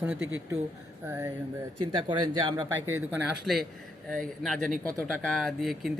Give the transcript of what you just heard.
অর্থনৈতিক একটু চিন্তা করেন যে আমরা পাইকারি দোকানে আসলে না জানি কত টাকা দিয়ে কিনতে।